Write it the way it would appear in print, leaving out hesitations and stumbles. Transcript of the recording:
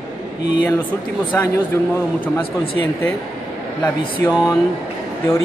Y en los últimos años, de un modo mucho más consciente, la visión de